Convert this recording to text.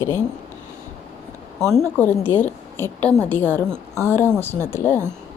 1 கொரிந்தியர் 8ஆம் அதிகாரம் 6ஆம் வசனத்தில்.